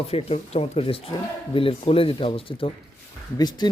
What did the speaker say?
একটা চমৎকার রেস্টুরেন্ট, বিলের কোলে যেটা অবস্থিত, বিস্তীর্ণ।